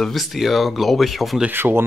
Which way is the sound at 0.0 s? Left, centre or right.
Centre.